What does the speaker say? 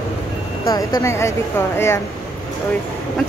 Ito na yung ID ko. Ayan. Uy.